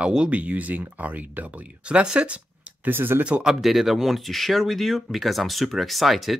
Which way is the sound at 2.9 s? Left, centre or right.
Right.